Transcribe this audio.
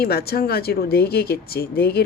마찬가지로 4개겠지. 4개를.